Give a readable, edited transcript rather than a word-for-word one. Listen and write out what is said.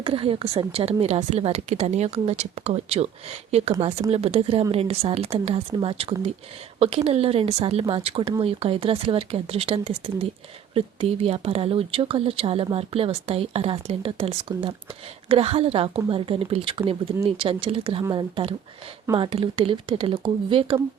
బుధగ్రహ యొక్క సంచారం ఈ రాశుల వారికి ధనయోగంగా చెప్పుకోవచ్చు. ఈ యొక్క మాసంలో బుధగ్రహం 2 సార్లు తన రాశిని మార్చుకుంది. ఒకే నెలలో 2 సార్లు మార్చుకోవడం ఈ యొక్క 5 రాశుల వారికి అదృష్టాన్ని తెస్తుంది. వృత్తి, వ్యాపారాలు, ఉద్యోగాల్లో చాలా మార్పులే వస్తాయి. ఆ రాశులేంటో తెలుసుకుందాం. గ్రహాల రాకుమారుడు అని పిలుచుకునే బుధుని చంచల గ్రహం అని అంటారు. మాటలు, తెలివితేటలకు, వివేకం.